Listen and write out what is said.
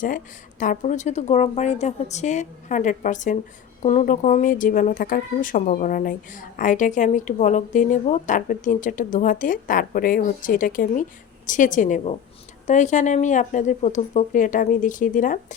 যায়। তারপরেও যেহেতু গরম পানিতে হচ্ছে 100% কোনো রকমের জীবাণু থাকার কোনো সম্ভাবনা নাই। আর এটাকে আমি একটু বলক দিয়ে নেব, তারপর 3-4টা ধোয়াতে তারপরে হচ্ছে এটাকে আমি ছেঁচে নেব। তো এখানে আমি আপনাদের প্রথম প্রক্রিয়াটা আমি দেখিয়ে দিলাম।